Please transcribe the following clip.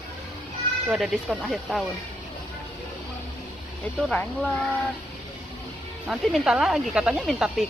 Itu ada diskon akhir tahun. Itu Wrangler. Nanti minta lagi, katanya minta pick.